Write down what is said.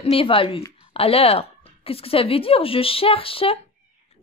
M'évalue. Alors, qu'est-ce que ça veut dire? Je cherche.